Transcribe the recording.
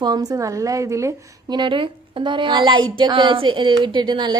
Forms നല്ല ഇതിൽ ഇങ്ങനെ ഒരു എന്താ പറയാ, ലൈറ്റ് ഒക്കെ ഇട്ടിട്ട് നല്ല.